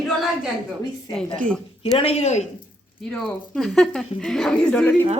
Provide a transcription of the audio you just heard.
Hero লাগছে একদম। কি হিরো না হিরোইন? হিরো।